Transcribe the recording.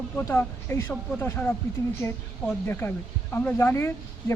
সভ্যতা, এই সভ্যতা সারা পৃথিবীকে পথ দেখাবে। আমরা জানি যে।